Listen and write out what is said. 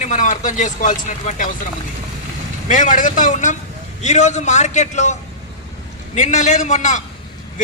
మనం అర్థం చేసుకోవాల్సినటువంటి అవసరం ఉంది. మేము అడుగుతూ ఉన్నాం, ఈరోజు మార్కెట్లో నిన్న లేదు మొన్న.